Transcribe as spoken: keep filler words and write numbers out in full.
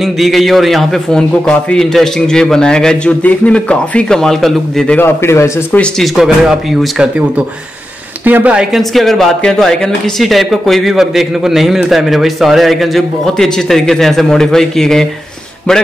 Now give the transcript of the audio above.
दी गई है और यहाँ पे फोन को काफी इंटरेस्टिंग जो है बनाया गया है, जो देखने में काफी कमाल का लुक दे देगा आपके डिवाइसेस को, इस चीज को अगर आप यूज करते हो तो। तो यहाँ पे आइकन्स की अगर बात करें तो आइकन में किसी टाइप का कोई भी वर्क देखने को नहीं मिलता है मेरे भाई। सारे आइकन जो बहुत ही अच्छी तरीके से यहाँ से मॉडिफाई किए गए। बट।